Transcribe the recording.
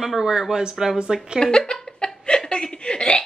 Remember where it was, but I was like, okay.